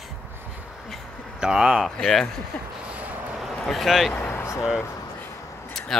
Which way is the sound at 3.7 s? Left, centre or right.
Centre.